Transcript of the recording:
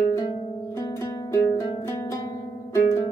(no speech)